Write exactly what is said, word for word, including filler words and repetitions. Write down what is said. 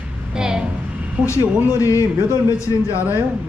네. 혹시 오늘이 몇 월 며칠인지 알아요?